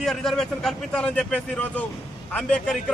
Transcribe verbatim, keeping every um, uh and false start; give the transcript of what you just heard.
Reservation కల్పించాలని చెప్పేసి ఈ రోజు అంబేద్కర్.